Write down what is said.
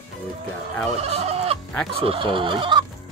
We've got Axel Foley.